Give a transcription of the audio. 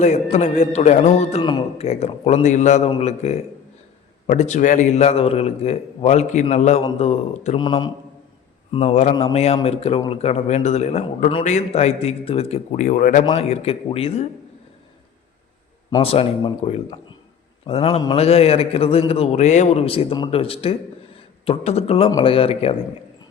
எத்தனை பேர்த்துடைய அனுபவத்தில் நம்ம கேட்குறோம். குழந்தை இல்லாதவங்களுக்கு, படித்து வேலை இல்லாதவர்களுக்கு, வாழ்க்கை நல்லா வந்து திருமணம் இந்த வரன் அமையாமல் இருக்கிறவங்களுக்கான வேண்டுதலெல்லாம் உடனுடைய தாய் தீர்த்து வைக்கக்கூடிய ஒரு இடமா இருக்கக்கூடியது மாசாணியம்மன் கோயில் தான். அதனால் மிளகாய் அரைக்கிறதுங்கிறது ஒரே ஒரு விஷயத்தை மட்டும் வச்சுட்டு தொட்டதுக்கெல்லாம் மிளகாய் அரைக்காதீங்க.